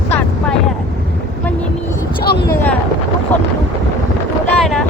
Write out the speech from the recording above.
ตัดไปอ่ะ มันยังมีอีกช่องหนึ่งอ่ะ ทุกคนดูได้นะ